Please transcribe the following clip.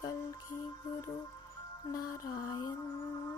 Kalki Guru Narayan.